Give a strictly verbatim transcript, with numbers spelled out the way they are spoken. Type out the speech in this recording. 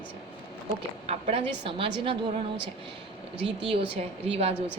છે. ઓકે, આપણા જે સમાજના ધોરણો છે, રીતિઓ છે, રિવાજો છે.